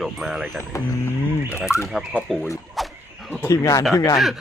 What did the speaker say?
จกมาอะไรกัน อืม แล้วก็ที่พ่อปู่ ทีมงานทีมงาน